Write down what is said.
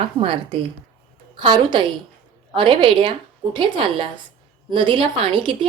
हाक मारते. खारुताई, अरे वेड्या, कुठे चाललास? नदीला पाणी किती?